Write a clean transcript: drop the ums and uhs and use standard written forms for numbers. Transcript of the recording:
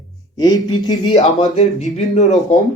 এই পৃথিবী আমাদের বিভিন্ন রকম।